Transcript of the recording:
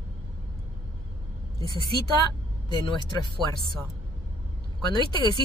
Necesita de nuestro esfuerzo. Cuando viste que decís,